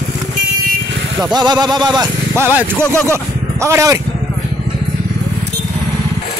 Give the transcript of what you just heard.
ल भयो भयो भयो भयो भयो भयो भयो, go go go, अगाडि अगाडि।